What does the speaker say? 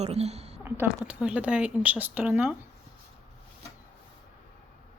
Отак от виглядає інша сторона.